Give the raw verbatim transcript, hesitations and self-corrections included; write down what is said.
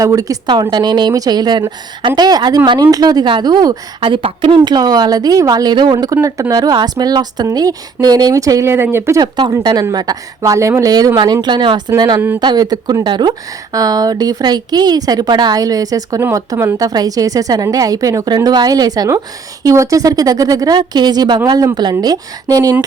ఉడికిస్తూ ఉంటాను. నేనేమి చేయలేను అంటే అది మన ఇంట్లోది కాదు, అది పక్కన ఇంట్లో వాళ్ళది, వాళ్ళు ఏదో వండుకున్నట్టున్నారు, ఆ స్మెల్ వస్తుంది, నేనేమి చేయలేదని చెప్పి చెప్తా ఉంటానన్నమాట. వాళ్ళేమో లేదు మన ఇంట్లోనే వస్తుందని అంతా వెతుక్కుంటారు. డీప్ ఫ్రైకి సరిపడా ఆయిల్ వేసేసుకొని మొత్తం అంతా ఫ్రై చేసేసానండి. అయిపోయిన ఒక రెండు ఆయిల్ వేసాను. ఇవి వచ్చేసరికి దగ్గర దగ్గర కేజీ బంగాళదుంపలండి. నేను ఇంట్లో.